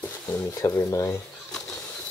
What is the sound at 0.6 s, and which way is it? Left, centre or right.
Speech, left.